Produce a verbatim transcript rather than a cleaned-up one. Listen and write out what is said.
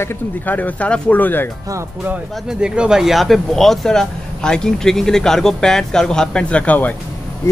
Jacket तुम दिखा रहे हो सारा फोल्ड हो जाएगा। हाँ पूरा। बाद में देख रहे हो भाई यहाँ पे बहुत सारा हाइकिंग ट्रेकिंग के लिए cargo pants, cargo half pants रखा हुआ है।